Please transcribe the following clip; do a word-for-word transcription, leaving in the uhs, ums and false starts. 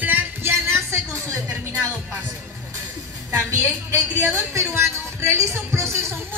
Ya nace con su determinado paso. También el criador peruano realiza un proceso muy